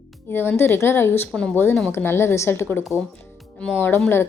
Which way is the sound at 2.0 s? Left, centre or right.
Left.